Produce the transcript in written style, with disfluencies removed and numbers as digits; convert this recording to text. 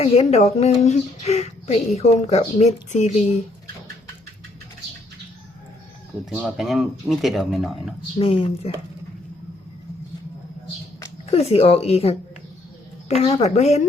เห็นดอกหนึ่ง ไปอีกโฮมกับมิดซีรี พูดถึงว่าก็ยังมีแต่ดอกน้อยๆเนาะ แม่นจ้ะ คือสิออกอีกค่ะ ไปหาผัดบ่เห็น